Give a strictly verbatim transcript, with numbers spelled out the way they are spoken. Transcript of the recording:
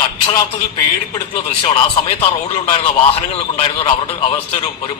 അക്ഷരാർത്ഥത്തിൽ പേടിപ്പെടുത്തുന്ന ദൃശ്യമാണ്. ആ സമയത്ത് ആ റോഡിലുണ്ടായിരുന്ന വാഹനങ്ങളിലൊക്കെ ഉണ്ടായിരുന്ന അവരുടെ അവസ്ഥ ഒരു ഒരു.